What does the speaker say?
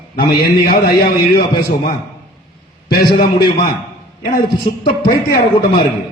நம்ம என்னைக்காவது ஐயாவை இழிவா பேசுவோமா? பேசதான் முடியுமா? ஏன்னா இது சுத்த பைத்தியார கூட்டமா இருக்கு.